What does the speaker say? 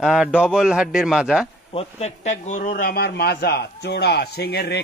Double হাড্ডির মাজা। প্রত্যেকটা গরুর আমার মাজা চোড়া সিংহের।